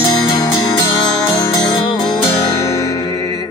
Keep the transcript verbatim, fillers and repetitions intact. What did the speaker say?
On the way.